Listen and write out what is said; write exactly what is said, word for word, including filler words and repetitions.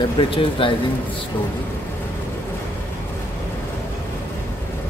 Temperature is rising slowly.